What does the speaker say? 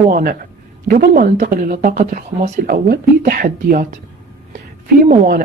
موانع. قبل ما ننتقل إلى طاقة الخماسي الأول، في تحديات، في موانع.